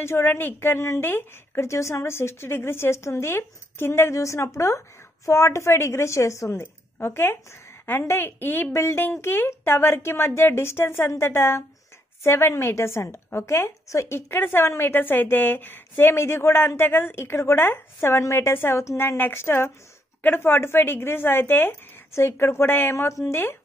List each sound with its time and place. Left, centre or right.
0.0 s a woman's voice: left